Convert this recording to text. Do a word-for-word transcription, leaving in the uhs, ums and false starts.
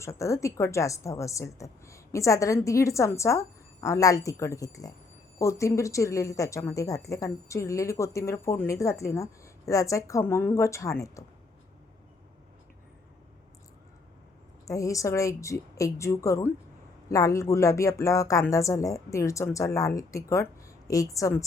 शकता जर तिखट जास्त हवं असेल तर. मी साधारण दीड चमचा लाल तिखट घेतलं आहे. कोथिंबीर चिरलेली त्याच्यामध्ये घातले, कारण चिरलेली कोथिंबीर फोडणीत घातली ना तर त्याचा एक खमंग छान येतो. तर हे सगळं एकजीव एकजीव करून लाल गुलाबी आपला कांदा झाला आहे. दीड चमचा लाल तिखट, एक चमचा.